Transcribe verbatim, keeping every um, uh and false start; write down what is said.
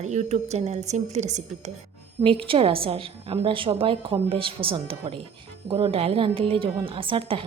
YouTube channel simply রেসিপিতে। Mixture আচার আমরা সবাই কম বেশ পছন্দ করি। গরু ডাল রাঁধিলে যখন আচার থাকে।